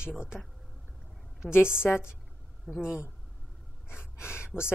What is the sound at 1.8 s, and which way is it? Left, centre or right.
Speech, left.